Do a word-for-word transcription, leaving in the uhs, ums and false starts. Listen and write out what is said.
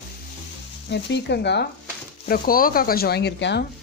பீக்கங்காய், அப்புறம் கோவக்காய் கொஞ்சம் வாங்கியிருக்கேன்.